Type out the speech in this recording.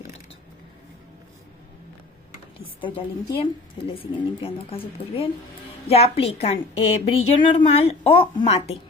Listo, ya limpié. Entonces le siguen limpiando acá súper bien. Ya aplican brillo normal o mate.